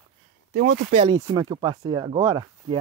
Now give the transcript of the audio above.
Tem um outro pé ali em cima que eu passei agora, que é